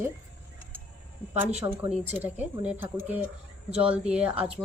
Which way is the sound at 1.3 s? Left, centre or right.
Centre.